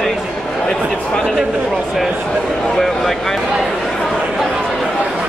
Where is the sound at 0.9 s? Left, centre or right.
Centre.